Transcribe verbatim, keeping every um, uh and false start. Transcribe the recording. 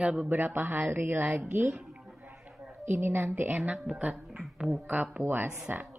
Beberapa hari lagi ini nanti enak buka, buka puasa.